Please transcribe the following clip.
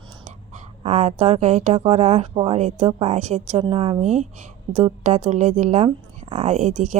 আর তরকারিটা করার পরে তো পায়েসের জন্য আমি দুধটা তুলে দিলাম। আর এদিকে।